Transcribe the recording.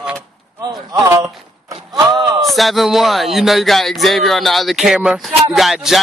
7-1. You know you got Xavier on the other camera. You got